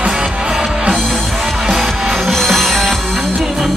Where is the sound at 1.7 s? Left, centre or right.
Centre.